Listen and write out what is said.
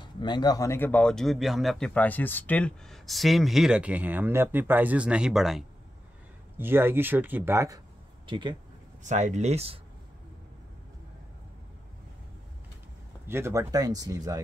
महंगा होने के बावजूद भी हमने अपनी prices still same ही रखे हैं, हमने अपनी प्राइसेस नहीं बढ़ाई। ये आएगी शर्ट की बैक, ठीक है, साइड लेस, ये दुपट्टा इन स्लीव्स आएगा।